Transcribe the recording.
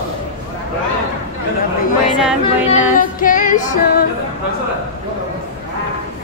Buenas, buenas.